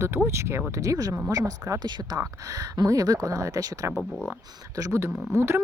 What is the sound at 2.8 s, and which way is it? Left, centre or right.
Speech, right.